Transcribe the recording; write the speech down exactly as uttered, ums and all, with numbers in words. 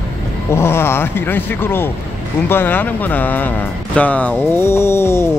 와, 이런 식으로 운반을 하는구나. 자, 오.